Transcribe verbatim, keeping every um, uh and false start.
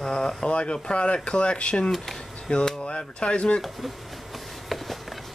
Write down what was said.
Uh, Eligo product collection. See a little advertisement.